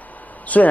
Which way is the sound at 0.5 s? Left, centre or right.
Left.